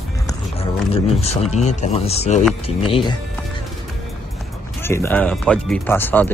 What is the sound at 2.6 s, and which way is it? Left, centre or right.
Speech, centre.